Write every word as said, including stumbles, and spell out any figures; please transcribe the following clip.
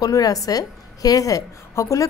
সকলোৰে আছে। সেয়েহে সকলোৱে।